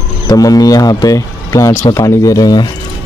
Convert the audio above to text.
तो मम्मी यहाँ पे प्लांट्स में पानी दे रहे हैं।